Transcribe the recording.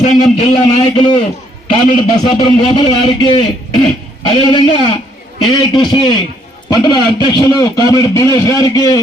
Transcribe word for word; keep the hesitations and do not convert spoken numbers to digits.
సంఘం జిల్లా నాయకులు కామ్రేడ్ బసాపురం గోపాల్ గారికి, అదేవిధంగా ఏఐటిసి పట్టణ అధ్యక్షులు కామ్రేడ్ భీమేష్ గారికి.